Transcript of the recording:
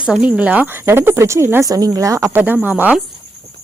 சொன்னீங்களா? நடந்த பிரச்சனை எல்லாம் சொன்னீங்களா? அப்பதான் மாமா.